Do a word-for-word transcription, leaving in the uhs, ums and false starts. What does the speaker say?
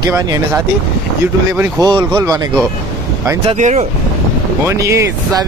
बानी होइन साथी, युट्युबले पनि खोल खोल भनेको होइन साथीहरू, हो नि साथी।